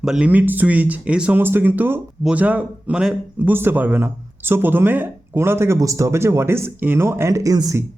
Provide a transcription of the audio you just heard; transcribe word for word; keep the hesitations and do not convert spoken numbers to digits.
বা limit switch, এই সমস্ত কিন্তু বোঝা মানে বুঝতে পারবে না। সো প্রথমে গোড়া থেকে বুঝতে হবে যে what is N O and N C.